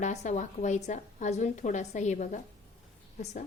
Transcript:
थोडासा वाकवायचा, अजून थोडासा, हे बघा असा.